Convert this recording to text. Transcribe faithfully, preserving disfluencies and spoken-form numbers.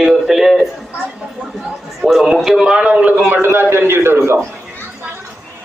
யுகத்திலே ஒரு முக்கியமானவங்களுக்கு மட்டும்தான் தெரிஞ்சுக்கிட்டு இருக்கோம்.